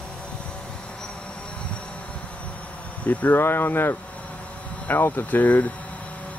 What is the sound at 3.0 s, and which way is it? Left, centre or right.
Speech, left.